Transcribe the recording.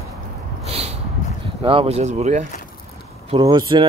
Ne yapacağız buraya? Profesyonel.